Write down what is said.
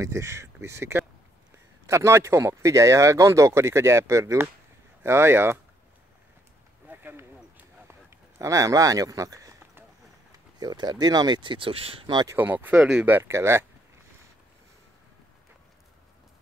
Itt is viszik el. Tehát nagy homok, figyelj, ha gondolkodik, hogy elpördül. Ja, ja. Nekem még nem csináltad. Ha nem, lányoknak. Jó, tehát dinamit, cicus, nagy homok, föl, überke, le.